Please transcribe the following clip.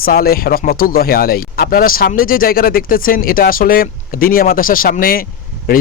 সালেহ রহমতুল্লাহ আলাই। আপনারা সামনে যে জায়গাটা দেখতেছেন এটা আসলে দিনিয়া মাদ্রাসার সামনে।